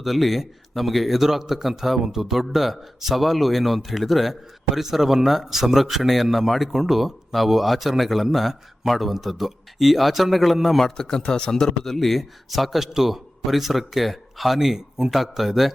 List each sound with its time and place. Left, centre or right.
0.0 s speech: centre
10.8 s speech: centre
11.9 s speech: centre